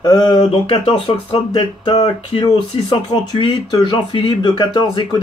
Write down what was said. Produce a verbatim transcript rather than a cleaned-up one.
Euh, donc quatorze Foxtrot Delta Kilo six cent trente-huit, Jean-Philippe de quatorze Echo.